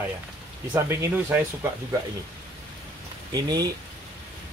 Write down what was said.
Saya. Di samping ini saya suka juga ini. Ini.